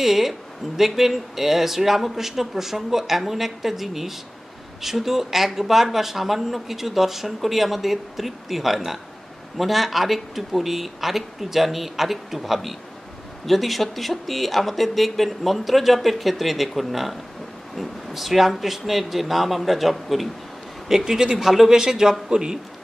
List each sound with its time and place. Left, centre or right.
0.0 s speech: centre
20.9 s a man's voice: centre